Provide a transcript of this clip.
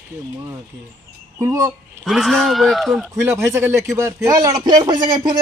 के মা কে। খুলবো? খুলিস না, ওয়েট কোন খুইলা ভাইসা গেলে একেবার ফের। হ্যাঁ লাড়া, ফের পয়সা গেলে ফের।